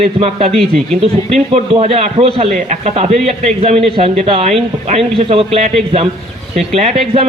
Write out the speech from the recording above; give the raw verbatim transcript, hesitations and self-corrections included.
Grace মার্কটা দিয়েছি। কিন্তু supreme court দু হাজার আঠেরো সালে একটা তাদেরই একটা এক্সামিনেশন, যেটা আইন আইন বিশেষজ্ঞ ক্ল্যাট এক্সাম, সেই ক্ল্যাট এক্সামে।